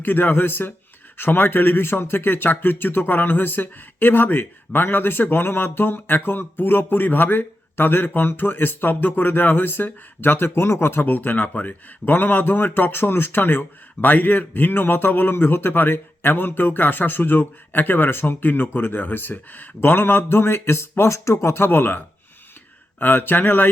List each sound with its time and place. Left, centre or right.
0.0 s speech: left